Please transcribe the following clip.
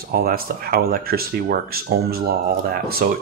All that stuff, how electricity works, Ohm's law, all that. So